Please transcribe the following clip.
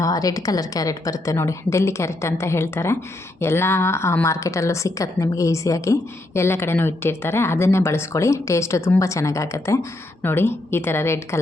Red colour carrot ಬರುತ್ತೆ ನೋಡಿ, Delhi carrot ಅಂತ ಹೇಳ್ತಾರೆ. ಎಲ್ಲ ಮಾರ್ಕೆಟಲ್ಲೂ ಸಿಕ್ಕತ್ತೆ ನಿಮಗೆ ಈಸಿಯಾಗಿ, ಎಲ್ಲ ಕಡೆಯೂ ಇಟ್ಟಿರ್ತಾರೆ. ಅದನ್ನೇ ಬಳಸ್ಕೊಳ್ಳಿ, ಟೇಸ್ಟು ತುಂಬ ಚೆನ್ನಾಗಾಗತ್ತೆ. ನೋಡಿ, ಈ ಥರ ರೆಡ್ ಕಲರ್.